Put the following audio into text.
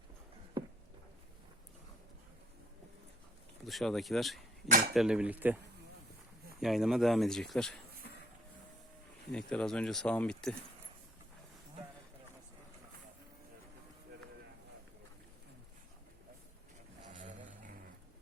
Dışarıdakiler ineklerle birlikte yayılıma devam edecekler. İnekler az önce sağım bitti.